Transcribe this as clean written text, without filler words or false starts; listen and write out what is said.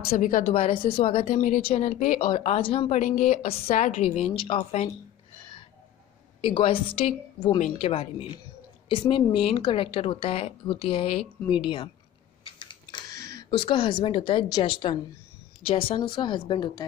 आप सभी का दोबारा से स्वागत है मेरे चैनल पे। और आज हम पढ़ेंगे a sad revenge of an egoistic woman के बारे में। इसमें मेन करेक्टर होती है एक मीडिया। उसका हस्बैंड होता है जैसन उसका हस्बैंड होता है।